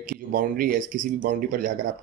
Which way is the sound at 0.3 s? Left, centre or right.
Right.